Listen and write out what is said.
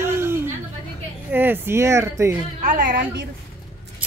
Es cierto. A la gran virus.